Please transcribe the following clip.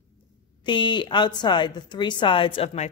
The outside, the three sides of my